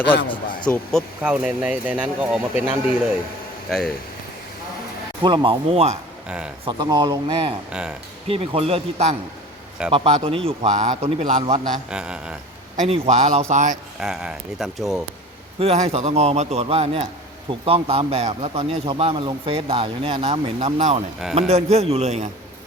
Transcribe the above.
แล้วก็สูบปุ๊บเข้าในนั้นก็ออกมาเป็นน้ำดีเลย เออ ผู้รับเหมามั่ว อ่า สตงลงแน่ อ่า พี่เป็นคนเลือกที่ตั้ง ครับ ประปาตัวนี้อยู่ขวาตัวนี้เป็นลานวัดนะ อ่าอ่าอ่า ไอ้นี่ขวาเราซ้าย อ่าอ่านี่ตามโชว์ เพื่อให้สตงมาตรวจว่าเนี่ยถูกต้องตามแบบ แล้วตอนนี้ชาวบ้านมันลงเฟซด่าอยู่เนี่ยน้ำเหม็นน้ำเน่าเนี่ย อ่ามั มันเดินเครื่องอยู่เลยไง